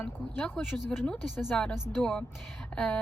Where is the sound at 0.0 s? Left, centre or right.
Centre.